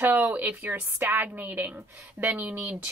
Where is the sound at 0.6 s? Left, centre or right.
Right.